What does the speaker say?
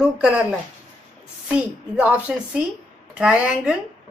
Blue கலரில் C, இது option C, triangle.